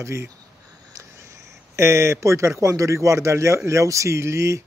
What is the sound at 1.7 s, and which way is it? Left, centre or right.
Speech, right.